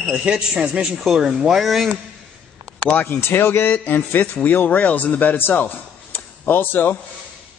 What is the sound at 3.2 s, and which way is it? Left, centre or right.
A man's voice, left.